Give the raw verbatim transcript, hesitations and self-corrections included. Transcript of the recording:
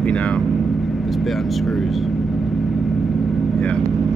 Now this bit unscrews. Yeah.